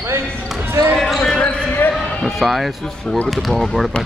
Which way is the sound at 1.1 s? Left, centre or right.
Centre.